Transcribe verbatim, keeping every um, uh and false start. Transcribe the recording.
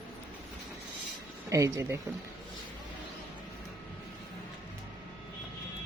এই যে দেখুন।